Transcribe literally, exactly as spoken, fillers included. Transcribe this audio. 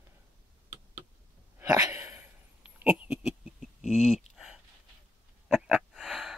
Ha.